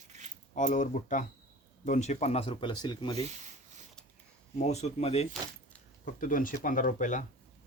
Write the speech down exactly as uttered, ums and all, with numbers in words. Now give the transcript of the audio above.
All over बुट्टा दोनशे पन्नास रुपयाला सिल्कमध्ये. मऊसूतमध्ये फक्त दोनशे पंधरा रुपयाला.